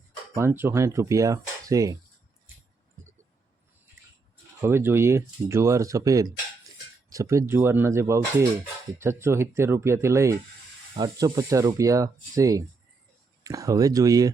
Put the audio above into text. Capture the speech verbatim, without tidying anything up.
પાંચસો સાઠ રૂપિયા છે. હવે જોઈએ જુવાર સફેદ. સફેદ જુવારના જે ભાવ છે એ છસો સિત્તેર રૂપિયાથી લઈ આઠસો પચાસ રૂપિયા છે. હવે જોઈએ.